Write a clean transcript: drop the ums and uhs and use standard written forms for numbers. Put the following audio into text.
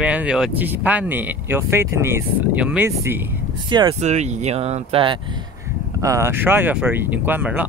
边有 JCPenney，有 Fitness，有 Macy，希尔斯已经在12月份已经关门了。